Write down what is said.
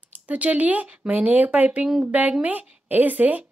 तो चलिए, मैंने एक पाइपिंग बैग में ऐसे।